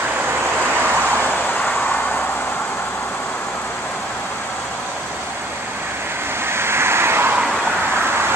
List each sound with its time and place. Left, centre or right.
1.2 s vehicle: left
6.5 s vehicle: right